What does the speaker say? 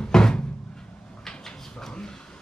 Which is fun.